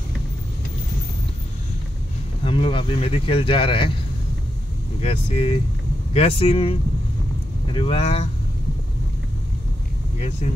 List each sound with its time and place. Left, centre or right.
2.4 s speech: left
5.0 s speech: left
10.4 s speech: left